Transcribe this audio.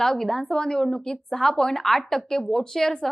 विधानसभा निवडणुकीत 6.8% वोट शेअरसह.